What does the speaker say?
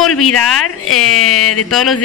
Olvidar de todos los